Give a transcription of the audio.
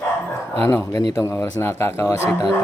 Ano, ganitong oras nakakawa si tatay.